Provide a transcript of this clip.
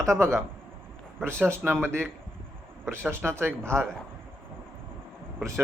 आता बघा, प्रशासनामध्ये प्रशासनाचा एक भाग आहे.